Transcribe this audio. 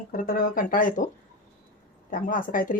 खरं तर कंटाळा येतो, त्यामुळं असं काहीतरी.